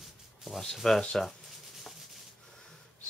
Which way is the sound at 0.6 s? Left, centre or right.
Centre.